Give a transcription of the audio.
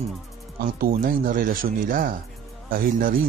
Ang tunay na relasyon nila dahil na rin.